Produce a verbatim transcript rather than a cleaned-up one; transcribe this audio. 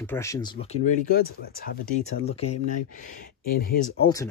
Impressions looking really good. Let's have a detailed look at him now in his alternate.